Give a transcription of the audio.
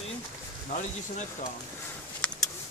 Na lidi se neptám.